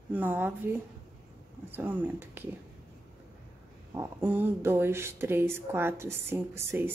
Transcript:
9, só um momento aqui. Ó, 1, 2, 3, 4, 5, 6,